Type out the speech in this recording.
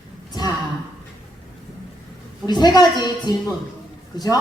자, 우리 세 가지 질문, 그죠?